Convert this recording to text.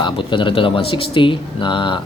Abot ka na rito ng 160 na.